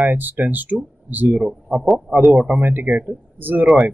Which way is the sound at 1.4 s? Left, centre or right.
Centre.